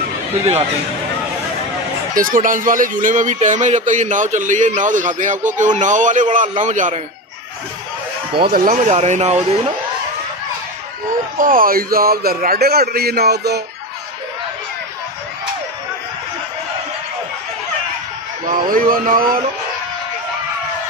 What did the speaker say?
फिर दिखाते हैं। डिस्को डांस वाले झूले में भी टाइम है, जब तक ये नाव चल रही है। नाव दिखाते हैं आपको कि वो नाव वाले बड़ा अल्लाह मचा रहे हैं, बहुत अल्लाह मचा रहे हैं नाव, देखो ना। ओ भाई साहब दर्राटे काट रही है नाव तो। वाह वही वाह नाव वालों।